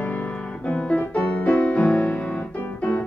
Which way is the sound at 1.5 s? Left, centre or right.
Left.